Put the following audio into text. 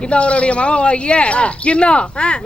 இன்னும் அவருடைய மாமாவாகிய இன்னும்.